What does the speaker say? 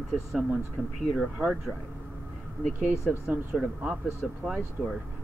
Into someone's computer hard drive. In the case of some sort of office supply store,